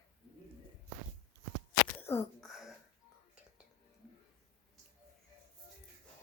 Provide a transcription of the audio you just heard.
그거.